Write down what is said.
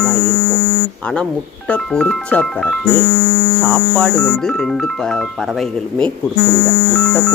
தான் இருக்கும். ஆனால் முட்டை பொரித்த பிறகு சாப்பாடு வந்து ரெண்டு பறவைகளுமே கொடுக்குங்க. முட்டை.